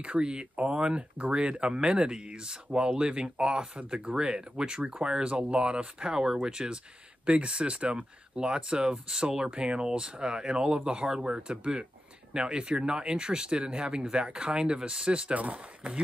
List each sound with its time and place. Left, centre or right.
0.0 s speech: right
4.0 s speech: right
4.3 s speech: right
9.8 s speech: right
15.3 s speech: right